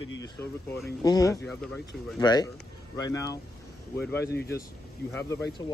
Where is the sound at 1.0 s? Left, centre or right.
Centre.